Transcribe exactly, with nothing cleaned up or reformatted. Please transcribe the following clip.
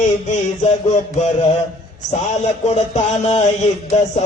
ಬೀಜ ಗೊಬ್ಬರ ಸಾಲ ಕೊಡತಾನ ಇದ್ದ.